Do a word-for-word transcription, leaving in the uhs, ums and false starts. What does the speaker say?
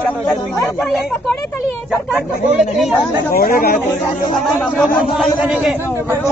और जो ये पकौड़े तली है सरकार। नहीं, नहीं। करेंगे।